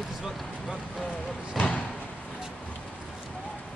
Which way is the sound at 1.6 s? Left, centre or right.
Left.